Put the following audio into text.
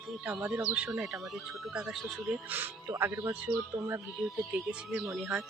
এটা আমাদের অবশ্য না, এটা আমাদের ছোট কাকা শ্বশুরের। তো আগের বছর তোমরা ভিডিওতে দেখেছিলে মনে হয়।